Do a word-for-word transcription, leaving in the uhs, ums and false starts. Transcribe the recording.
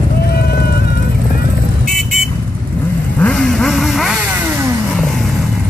(no speech)